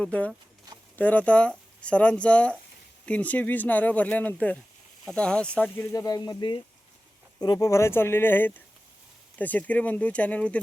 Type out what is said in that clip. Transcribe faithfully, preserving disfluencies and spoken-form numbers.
होतं. तर आता सरांचा तीनशे वीस नारळ भरल्यानंतर आता हा साठ किलोच्या बॅगमधली रोपं भरायला चाललेली आहेत. तर शेतकरी बंधू, चॅनलवरती.